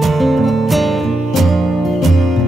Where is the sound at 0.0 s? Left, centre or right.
Centre.